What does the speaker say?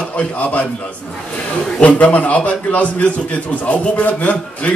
Hat euch arbeiten lassen. Und wenn man arbeiten gelassen wird, so geht es uns auch, Hubert, ne?